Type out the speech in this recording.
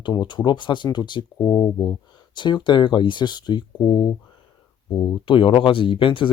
또 뭐 졸업 사진도 찍고 뭐 체육대회가 있을 수도 있고 뭐 또 여러 가지 이벤트들.